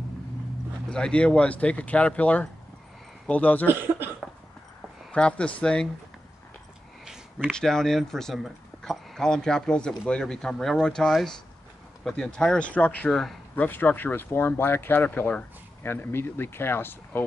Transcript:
His idea was take a Caterpillar bulldozer, craft this thing, reach down in for some column capitals that would later become railroad ties, but the entire structure, roof structure, was formed by a caterpillar and immediately cast.